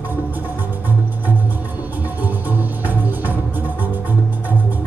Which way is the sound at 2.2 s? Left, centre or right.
Right.